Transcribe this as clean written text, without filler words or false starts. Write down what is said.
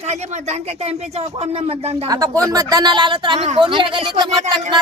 खाली मतदान के टाइम पे जाओ, हमने मतदान डालो. आता कोण मतदानाला आलं तर आम्ही कोणी या गल्लीतलं मत टाकणार.